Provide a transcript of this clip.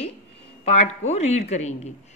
Part को read करेंगे।